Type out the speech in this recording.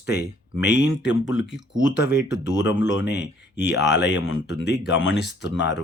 Main టెంపుల్కి కూతవేటు దూరంలోనే ఈ ఆలయం ఉంటుంది. గమనిస్తున్నారు.